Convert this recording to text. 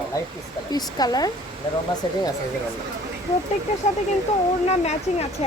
Light peach colour. Peach colour. এটা Ranna setting আছে, এই যে রন্না। প্রত্যেকটার সাথে কিন্তু ওড়না ম্যাচিং আছে।